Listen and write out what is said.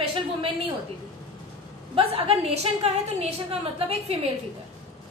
Special women नहीं होती थी। बस अगर नेशन का है तो नेशन का मतलब एक फीमेल फिगर।